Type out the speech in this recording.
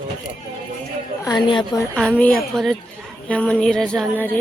आणि आम्ही या परत या मंदिरात जाणार आहे.